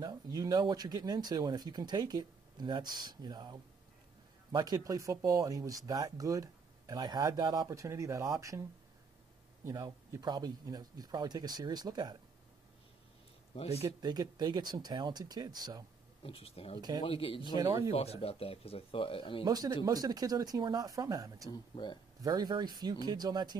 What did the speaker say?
You know what you're getting into, and if you can take it, and that's, you know, my kid played football and he was that good, and I had that opportunity, that option, you probably take a serious look at it. Nice. They get some talented kids. So interesting. You can't argue with thoughts about that, because I thought, I mean, most of the kids on the team are not from Hammonton. Right. Very, very few kids on that team.